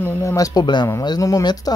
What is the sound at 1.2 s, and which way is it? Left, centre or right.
Speech, left.